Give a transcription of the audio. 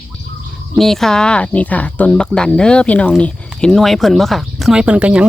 นี่ค่ะ นี่ค่ะต้นบักดันเด้อพี่น้องนี่ เห็นหน่วยเพิ่นบ่ค่ะหน่วยเพิ่นก็ยัง